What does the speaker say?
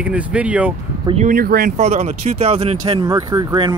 Making this video for you and your grandfather on the 2010 Mercury Grand.